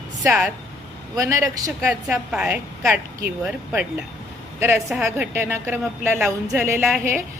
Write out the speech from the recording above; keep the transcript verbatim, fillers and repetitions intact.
सात, वनरक्षकाचा पाय काटकीवर पडला. तर असा हा घटनाक्रम आपला लावून झालेला आहे.